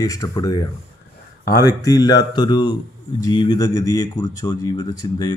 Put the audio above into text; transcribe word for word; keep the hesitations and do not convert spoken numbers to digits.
ഇഷ്ടപ്പെടുകയാണ്. ആ വ്യക്തിയില്ലാത്തൊരു ജീവിതഗതിയെക്കുറിച്ചോ ജീവിത ചിന്തയെ.